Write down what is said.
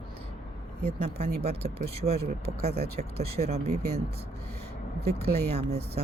Jedna pani bardzo prosiła, żeby pokazać, jak to się robi, więc wyklejamy sobie.